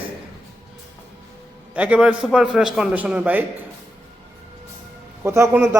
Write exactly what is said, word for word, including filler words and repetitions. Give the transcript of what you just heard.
একেবারে super fresh কন্ডিশনের bike, কোথাও কোনো।